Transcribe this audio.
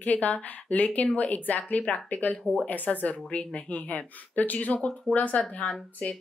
दिखेगा, लेकिन वो एग्जैक्टली प्रैक्टिकल हो ऐसा ज़रूरी नहीं है। तो चीज़ों को थोड़ा सा ध्यान से।